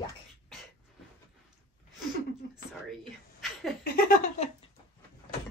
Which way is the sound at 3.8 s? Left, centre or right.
Left.